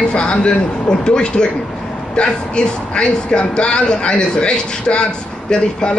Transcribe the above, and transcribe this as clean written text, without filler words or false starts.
Verhandeln und durchdrücken. Das ist ein Skandal und eines Rechtsstaats, der sich